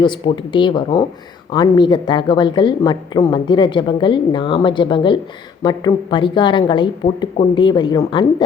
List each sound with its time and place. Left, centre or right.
0.0 s a woman's voice: left